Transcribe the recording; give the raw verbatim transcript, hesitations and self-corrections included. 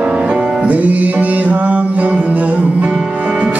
Maybe I'm younger now.